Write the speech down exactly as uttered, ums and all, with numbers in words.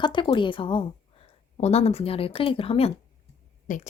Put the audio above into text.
카테고리에서 원하는 분야를 클릭을 하면 네,